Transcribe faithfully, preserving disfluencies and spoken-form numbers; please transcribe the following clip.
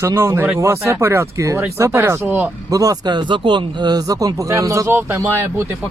Говорить про Шановний, у вас все те- порядки? Все Говорить про те, порядки? Що Будь ласка, закон, е, закон, е, зак- темно-жовте має бути.